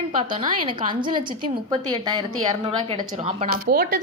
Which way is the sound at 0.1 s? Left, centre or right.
Centre.